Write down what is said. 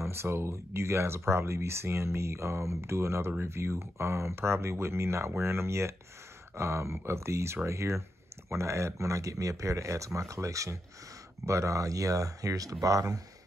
So you guys will probably be seeing me do another review, probably with me not wearing them yet, of these right here when I get me a pair to add to my collection. But yeah, here's the bottom.